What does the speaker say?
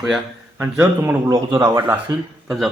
आणि जर तुम्हाला ब्लॉग जर आवडला असेल तर.